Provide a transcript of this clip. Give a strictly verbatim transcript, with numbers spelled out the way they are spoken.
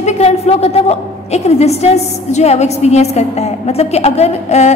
भी current flow करता है वो एक रेजिस्टेंस जो है वो एक्सपीरियंस करता है। मतलब कि अगर।